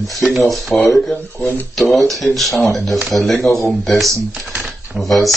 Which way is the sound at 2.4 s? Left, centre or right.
Centre.